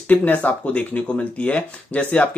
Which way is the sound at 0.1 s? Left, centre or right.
Left.